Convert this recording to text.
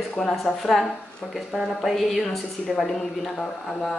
Es con azafrán, porque es para la paella y yo no sé si le vale muy bien a la